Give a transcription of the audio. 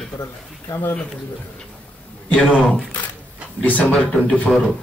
ಏನು ಡಿಸೆಂಬರ್ 24.